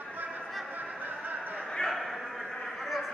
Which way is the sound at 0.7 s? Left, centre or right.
Right.